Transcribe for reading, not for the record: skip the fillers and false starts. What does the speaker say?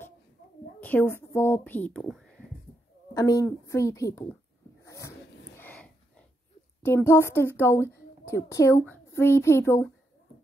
Kill 4 people. I mean 3 people. The imposter's goal to kill 3 people.